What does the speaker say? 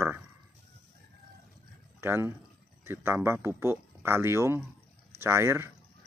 Dan ditambah pupuk kalium cair.